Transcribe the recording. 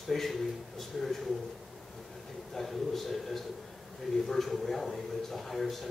Spatially, a spiritual, I think Dr. Lewis said it best, maybe a virtual reality, but it's a higher sense.